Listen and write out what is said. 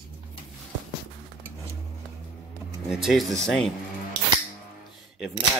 And it tastes the same. If not,